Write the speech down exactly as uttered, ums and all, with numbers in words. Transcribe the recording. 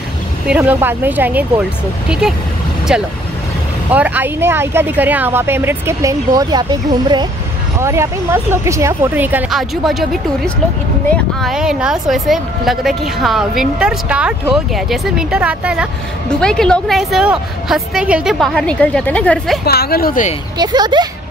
फिर हम लोग बाद में जाएंगे गोल्ड सूक, ठीक है? चलो। और आई ने आई क्या दिखा रहे हैं, हाँ, वहाँ पे एमिरेट्स के प्लेन बहुत यहाँ पे घूम रहे हैं और यहाँ पे मस्त लोकेशन, यहाँ फोटो निकाले। आजू बाजू अभी टूरिस्ट लोग इतने आए हैं ना, सो ऐसे लग रहा है कि हाँ, विंटर स्टार्ट हो गया। जैसे विंटर आता है ना, दुबई के लोग ना ऐसे हंसते खेलते बाहर निकल जाते हैं ना घर से। पागल होते हैं। कैसे होते?